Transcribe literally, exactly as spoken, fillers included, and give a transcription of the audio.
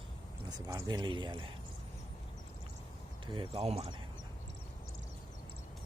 စပါးခင်းလေးတွေကလည်းတကယ်ကောင်းပါတယ်။